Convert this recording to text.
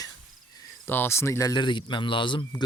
Daha aslında ilerlere de gitmem lazım.